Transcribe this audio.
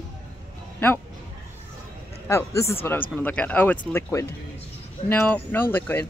Nope. Oh, this is what I was going to look at. Oh, it's liquid. No, no liquid.